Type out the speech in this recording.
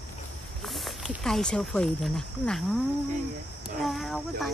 Cái cây Sophie này nè, nó nặng đau cái tay.